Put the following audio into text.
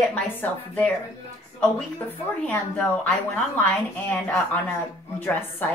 Get myself there. A week beforehand, though, I went online and on a dress site.